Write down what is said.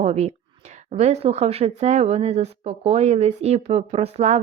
Вислухавши це, вони заспокоїлись і прославили.